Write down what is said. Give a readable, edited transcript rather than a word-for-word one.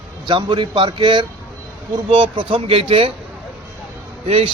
Jamboree পার্কের পূর্ব প্রথম গেটে এই।